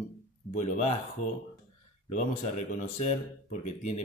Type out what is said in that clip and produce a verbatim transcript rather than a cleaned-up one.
Vuelo bajo, lo vamos a reconocer porque tiene